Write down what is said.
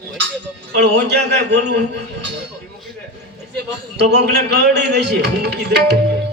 પણ હું ક્યાં કઈ બોલું તો કોકને કરડી દેશે. હું મૂકી દઉં.